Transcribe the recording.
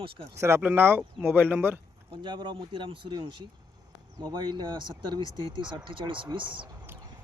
नमस्कार. सर, आपलं नाव, mobile number? Panjabrao Motiram Suryavanshi, mobile 7020334820.